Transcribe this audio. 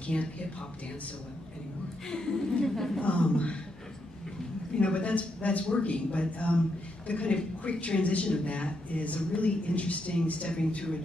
Can't hip hop dance so well anymore. You know, but that's working. But the kind of quick transition of that is a really interesting stepping through a